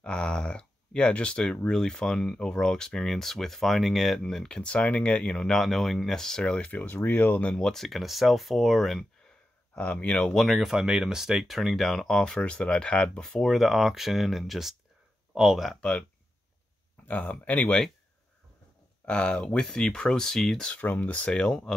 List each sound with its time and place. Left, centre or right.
0.0 s speech: centre
6.7 s speech: left
7.5 s speech: centre
9.8 s speech: left; by 15.7 s centre
15.7 s speech: centre
17.0 s speech: left
19.0 s speech: centre
20.8 s speech: left; by 21.7 s centre